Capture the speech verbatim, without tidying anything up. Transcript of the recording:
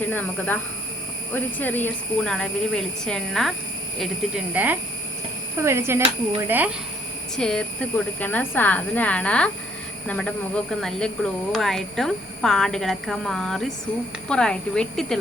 പിന്നെ നമുക്കിതാ ഒരു ചെറിയ സ്പൂൺ അളവിൽ വെളിച്ചെണ്ണ എടുത്തിട്ടുണ്ട്. അപ്പോൾ വെളിച്ചെണ്ണ കൂടെ ചേർത്ത് കൊടുക്കണ സാധനമാണ് നമ്മുടെ മുഖമൊക്കെ നല്ല ഗ്ലോ ആയിട്ടും പാടുകളൊക്കെ മാറി സൂപ്പറായിട്ട് വെട്ടി.